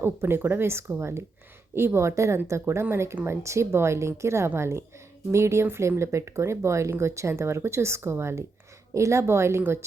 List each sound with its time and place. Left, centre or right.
0.0 s speech: right